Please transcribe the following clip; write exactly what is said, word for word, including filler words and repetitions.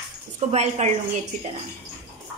इसको बॉयल कर लूँगी अच्छी तरह।